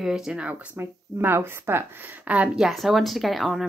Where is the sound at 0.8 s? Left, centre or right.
Right.